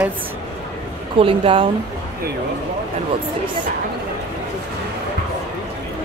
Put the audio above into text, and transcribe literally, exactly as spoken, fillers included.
It's cooling down. And what's this?